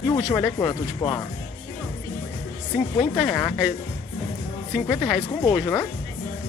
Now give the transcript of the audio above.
E o último ali é quanto? Tipo, ó, R$ 50, é, R$ 50 com bojo, né?